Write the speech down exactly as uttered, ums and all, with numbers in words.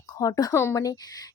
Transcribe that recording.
Photo মানে।